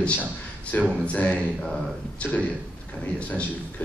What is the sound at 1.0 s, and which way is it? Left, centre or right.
Speech, left.